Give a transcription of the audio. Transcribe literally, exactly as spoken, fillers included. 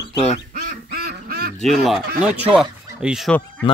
То дела. Ну чё, еще на.